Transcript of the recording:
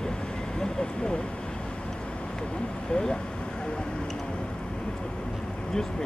Number 4. The one Yeah. Newspaper.